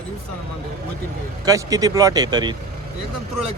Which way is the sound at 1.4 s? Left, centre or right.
Centre.